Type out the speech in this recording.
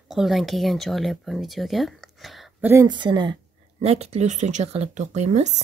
Qo'ldan kelgancha olyapman videoga. Birinchisini nakitli ustuncha qilib to'qiymiz.